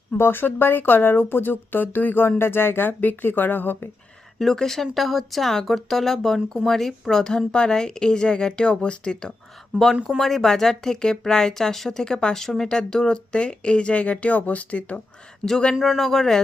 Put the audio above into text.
বসতবাড়ি করার উপযুক্ত 2 ঘন্টা জায়গা বিক্রি করা হবে। লোকেশনটা হচ্ছে আগরতলা বনকুমারী প্রধান পাড়ায় এই জায়গাটি অবস্থিত। বনকুমারী বাজার থেকে প্রায় 400 থেকে 500 মিটার দূরত্বে এই জায়গাটি অবস্থিত। যোগেন্দ্রনগর রেল।